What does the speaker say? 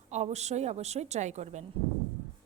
অবশ্যই অবশ্যই ট্রাই করবেন।